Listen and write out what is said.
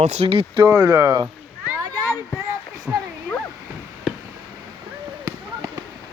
Nasıl gitti öyle? Hadi abi ben atmışlar.